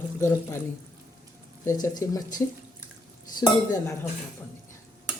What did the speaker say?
गरम पाणी, त्याच्यात ही मच्छी शिजून देणार आहोत आपण.